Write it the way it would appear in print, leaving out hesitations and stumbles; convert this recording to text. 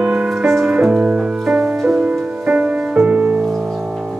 (no speech)